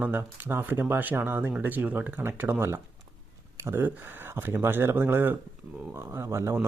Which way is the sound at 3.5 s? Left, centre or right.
Right.